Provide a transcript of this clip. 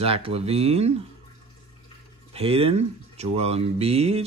Zach LaVine, Payton, Joel Embiid.